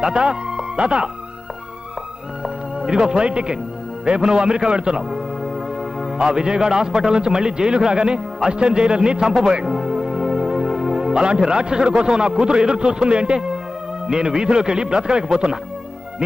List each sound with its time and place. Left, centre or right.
0.1 s speech: right
2.4 s a man's voice: right
9.8 s music: right
10.6 s music: centre
11.1 s a man's voice: right